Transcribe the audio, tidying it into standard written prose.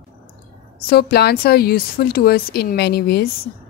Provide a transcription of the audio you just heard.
So plants are useful to us in many ways.